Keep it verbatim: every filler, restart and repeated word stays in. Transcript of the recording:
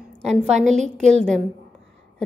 and finally kill them.